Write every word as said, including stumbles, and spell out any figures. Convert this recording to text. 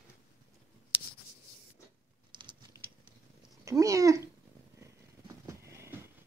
Come here.